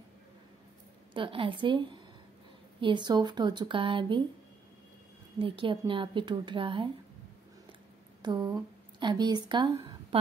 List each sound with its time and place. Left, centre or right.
1.1 s a woman's voice: right
5.4 s a woman's voice: right
8.2 s speech: centre